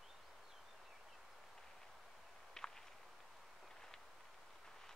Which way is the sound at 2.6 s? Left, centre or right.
Centre.